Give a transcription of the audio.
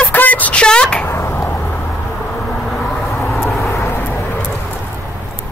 Kurt's truck?